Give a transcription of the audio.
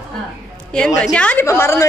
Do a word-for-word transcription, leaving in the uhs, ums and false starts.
എന്തോ ഞാനിപ്പോ മറന്നു.